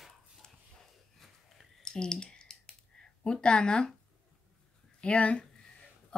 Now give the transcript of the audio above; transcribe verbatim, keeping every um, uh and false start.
Így. Utána jön.